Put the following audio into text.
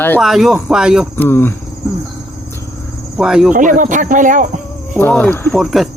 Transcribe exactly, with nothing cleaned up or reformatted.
กว่าอยู่กว่าอยู่ อืม กว่าอยู่ เขาเรียกว่าพักไว้แล้ว โอ้ยปลดกระ